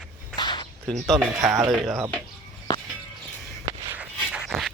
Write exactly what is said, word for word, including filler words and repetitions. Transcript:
ถึงต้นขาเลยแล้วครับ